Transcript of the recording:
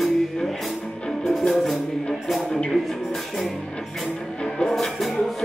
But it doesn't mean I got no reason to change. But I feel so.